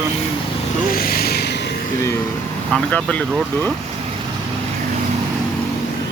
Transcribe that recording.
To ఇది Anakapalli road.